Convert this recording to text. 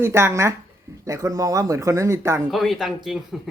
มีตังค์นะ หลายคนมองว่าเหมือนคนไม่มีตังค์ เขามีตังค์จริง